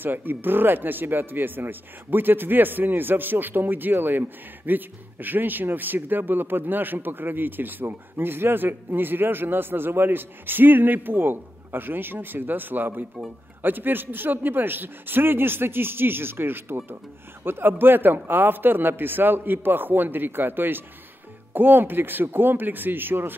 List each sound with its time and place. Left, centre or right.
0.0 s speech: right